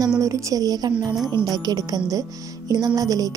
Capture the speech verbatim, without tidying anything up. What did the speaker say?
നമ്മളൊരു ചെറിയ കണ്ണാണ് ഉണ്ടാക്കിയെടുക്കുന്നത്. ഇനി നമ്മൾ അതിലേക്ക്